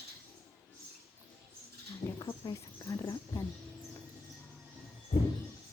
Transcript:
เดี๋ยวเข้าไปสักการะกัน